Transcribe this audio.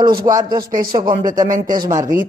Lo sguardo spesso completamente smarrito.